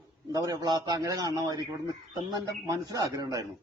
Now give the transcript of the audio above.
എന്താ പറയുക, വ്ളാത്താങ്കര കാണുന്ന മാതിരി ഇവിടെ നിൽക്കുന്ന എന്റെ മനസ്സിലാഗ്രഹം ഉണ്ടായിരുന്നു.